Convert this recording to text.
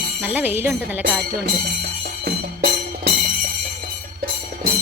നല്ല വെയിലുണ്ട്, നല്ല കാറ്റുമുണ്ട്.